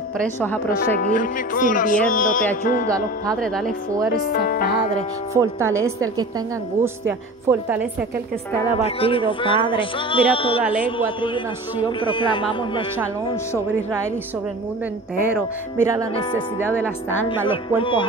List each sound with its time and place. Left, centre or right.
0.2 s a woman's voice: centre
0.7 s speech: left
2.9 s speech: centre
4.1 s speech: left
5.3 s a woman's voice: centre
8.8 s speech: left
10.6 s a woman's voice: centre
11.1 s speech: left
15.3 s a woman's voice: centre
16.2 s speech: left
16.7 s a woman's voice: centre
17.5 s speech: left